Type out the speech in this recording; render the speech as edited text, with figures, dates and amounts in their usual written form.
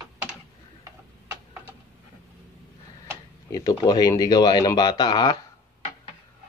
Ito po ay hindi gawain ng bata, ha.